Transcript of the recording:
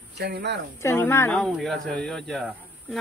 Se animaron. Se animaron. Nos animamos y gracias a Dios ya.